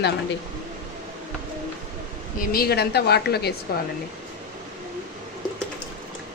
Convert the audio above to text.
ఈ మీగడంతా వాటర్లోకి వేసుకోవాలండి.